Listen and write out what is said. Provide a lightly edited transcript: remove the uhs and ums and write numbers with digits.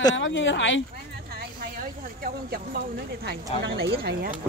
Bao nhiêu thầy? Thầy ơi, thầy cho con chụp bao nữa đi thầy, con năn nỉ thầy á.